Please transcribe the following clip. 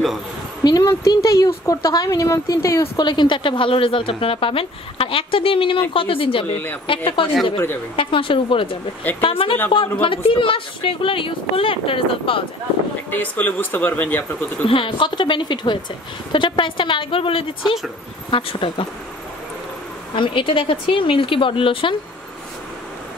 Minimum তিনটা use করতে হয়, মিনিমাম তিনটা ইউজ করলে কিন্তু একটা ভালো রেজাল্ট আপনারা পাবেন। আর একটা দিয়ে মিনিমাম কতদিন যাবে? একটা কতদিন যাবে? এক মাসের উপরে যাবে। তার মানে 3 মাস রেগুলার ইউজ করলে একটা রেজাল্ট পাওয়া যায়। একটা ইউজ করলে বুঝতে পারবেন যে আপনার কতটুকু, হ্যাঁ, কতটা বেনিফিট হয়েছে। তো এটা প্রাইসটা আমি আরেকবার বলে দিচ্ছি, 800 টাকা। আমি এটা দেখাচ্ছি milky body lotion.